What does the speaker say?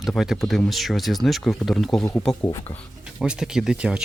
Давайте подивимось, що зі знижкою в подарункових упаковках. Ось такі дитячі.